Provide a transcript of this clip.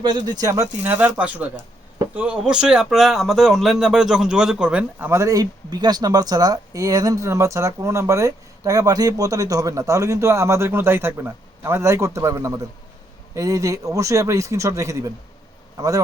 Price দিচ্ছি আমরা 3500 টাকা। তো অবশ্যই আপনারা আমাদের অনলাইন নাম্বারে যখন যোগাযোগ করবেন, আমাদের এই বিকাশ নাম্বার ছাড়া, এই এজেন্ট নাম্বার ছাড়া কোনো নাম্বারে টাকা পাঠিয়ে প্রতারিত হবেন না। তাহলে কিন্তু আমাদের কোনো দায়ী থাকবে না, আমাদের দায়ী করতে পারবেন না আমাদের। এই যে অবশ্যই আপনারা স্ক্রিনশট রেখে দিবেন আমাদের।